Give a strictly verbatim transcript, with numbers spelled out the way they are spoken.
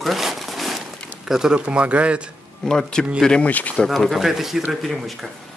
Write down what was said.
Которая помогает. Ну, типа не... перемычки такой. Да, ну какая-то хитрая перемычка.